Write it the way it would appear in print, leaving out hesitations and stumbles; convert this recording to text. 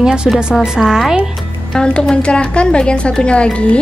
Sudah selesai. Nah, untuk mencerahkan bagian satunya lagi,